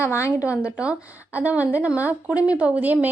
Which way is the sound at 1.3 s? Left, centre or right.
Right.